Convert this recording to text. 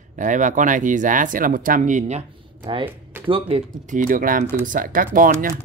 Đấy, và con này thì giá sẽ là 100.000 nhá. Đấy, thước thì được làm từ sợi carbon nhá.